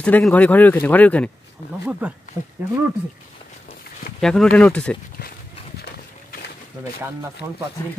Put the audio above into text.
দেখেন ঘরের ওখানে, ঘরের ওখানে। আল্লাহু আকবার, এখন উঠতেছে, এখন ওঠানে উঠতেছে। কান্না সাউন্ড পাচ্ছি।